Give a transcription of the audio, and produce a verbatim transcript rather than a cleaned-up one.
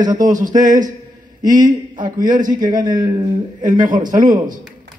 A todos ustedes y a cuidarse y que gane el, el mejor. Saludos.